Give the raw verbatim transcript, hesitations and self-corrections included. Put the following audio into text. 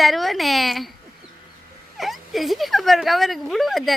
தருவனே. சிரிப்பா பாருங்க, அவருக்கு முழுவ.